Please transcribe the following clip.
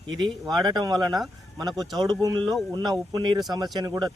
ఇది వాడటం వలన మనకు చౌడు భూముల్లో ఉన్న ఉప్పు నీరు సమస్యను కూడా.